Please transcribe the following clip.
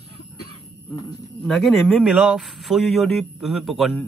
နာ်က့န့ၣ် မ့မ့ၢ်လီၤ phone ယိယိဒ် ပကိး